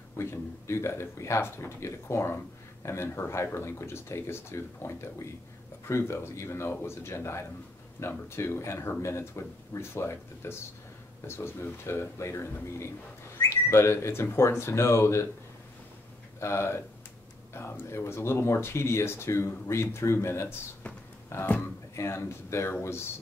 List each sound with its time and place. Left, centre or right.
0.2 s speech: left
16.3 s speech: left